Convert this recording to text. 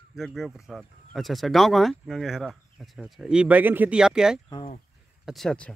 जगदेव प्रसाद। अच्छा, गांव कहाँ है? गंगेहरा। अच्छा, ये बैगन खेती आपके आए? हाँ। अच्छा।